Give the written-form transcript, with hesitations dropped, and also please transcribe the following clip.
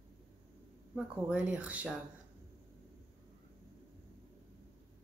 מה קורה לי עכשיו?